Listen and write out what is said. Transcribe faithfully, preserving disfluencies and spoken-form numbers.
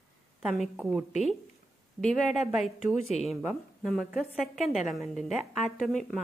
തമ്മിൽ കൂട്ടി divide by two ചെയ്യുമ്പം നമുക്ക് സെക്കൻഡ് എലമെൻറ്റിൻ്റെ ആറ്റോമിക്.